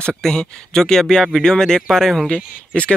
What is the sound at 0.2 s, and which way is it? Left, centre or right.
Speech, centre.